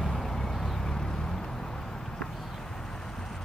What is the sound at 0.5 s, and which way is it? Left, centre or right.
Vehicle, centre.